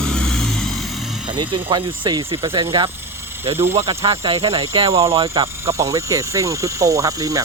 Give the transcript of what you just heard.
คันนี้จุนควันอยู่ 40%ครับ เดี๋ยวดูว่ากระชากใจแค่ไหนแก้วาล์วลอยกับกระป๋อง wastegate ซิ่งชุดโปรครับ remap.